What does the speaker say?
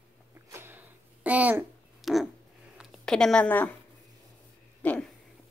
And put him on the thing.